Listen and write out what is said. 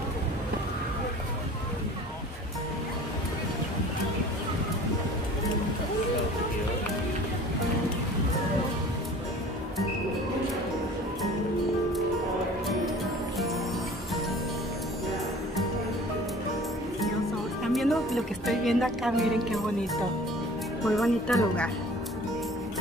Están viendo lo que estoy viendo acá, miren qué bonito. Muy bonito lugar.